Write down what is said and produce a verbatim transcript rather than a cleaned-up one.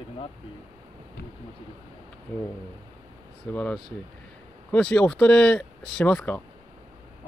るなっていう気持ちですね。おお、素晴らしい。今年オフトレしますか？